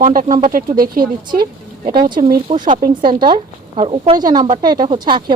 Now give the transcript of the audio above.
Contact নাম্বারটা একটু দেখিয়ে দিচ্ছি। এটা হচ্ছে মিরপুর শপিং সেন্টার, আর উপরে যে নাম্বারটা এটা হচ্ছে আখি।